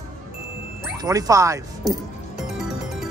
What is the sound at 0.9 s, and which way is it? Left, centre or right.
Speech, centre.